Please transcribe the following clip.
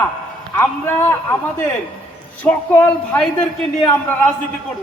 আমরা আমাদের সকল ভাইদেরকে নিয়ে আমরা রাজনীতি করব।